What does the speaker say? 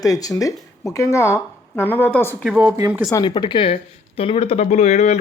ఇచ్చింది. ముఖ్యంగా అన్నదాత సుఖీభవ పిఎం కిసాన్ ఇప్పటికే తొలి విడత డబ్బులు 7,000.